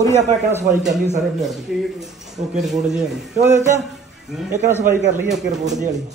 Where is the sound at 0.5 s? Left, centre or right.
Centre.